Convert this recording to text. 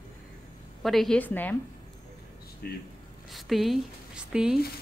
What is his name? Steve. Steve. Steve.